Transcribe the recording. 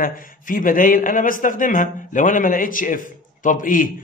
في بدايل أنا بستخدمها لو أنا ما لقيتش if. طب إيه؟